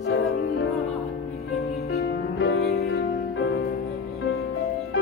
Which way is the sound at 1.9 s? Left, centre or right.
Left.